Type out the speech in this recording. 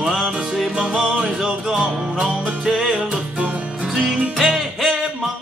I say my money's all gone on the telephone, singing, hey, hey, mama.